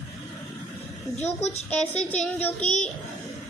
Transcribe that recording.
जो कुछ ऐसे चिन्ह जो कि।